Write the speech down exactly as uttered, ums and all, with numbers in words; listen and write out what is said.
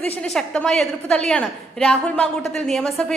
സതീശന്റെ ശക്തമായ എതിർപ്പ് തള്ളിയാണ് രാഹുൽ മാങ്കൂട്ടത്തിൽ നിയമസഭയിൽ.